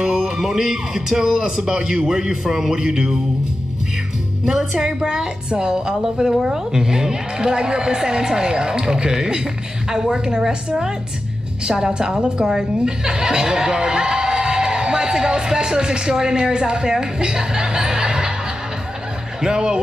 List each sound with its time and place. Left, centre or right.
0.0 s music: right
0.4 s a man's voice: centre
4.6 s a man's voice: centre
5.0 s a woman's voice: right
12.4 s a man's voice: centre
12.8 s speech: right
19.4 s a woman's voice: right